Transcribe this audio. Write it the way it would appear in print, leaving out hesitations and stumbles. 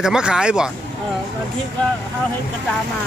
จะมาขายบ่ เออบางทีก็เขาให้กระตามา